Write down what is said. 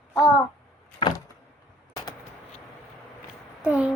Oh. Thank.